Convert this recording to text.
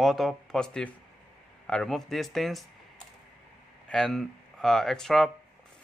Motor positive. I remove these things and extra.